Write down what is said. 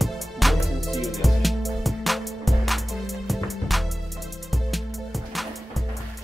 Muy sencillo de hacer.